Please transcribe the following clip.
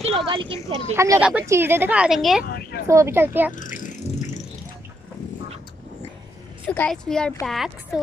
होगा, लेकिन फिर भी हम लोग आपको चीज़ें दिखा देंगे। सो अभी चलते हैं। So guys, we are back. So.